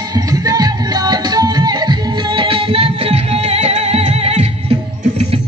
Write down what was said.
وے اللہ کرے دن نہ چڑھے۔